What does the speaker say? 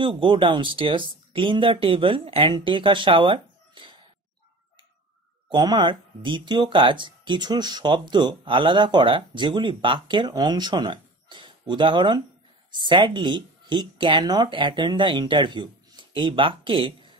You go downstairs, clean the table and take a shower. কমার দ্বিতীয় কাজ কিছু শব্দ আলাদা করা যেগুলি বাক্যের অংশ নয়। উদাহরণ, Sadly he cannot attend the interview. এই বাক্যে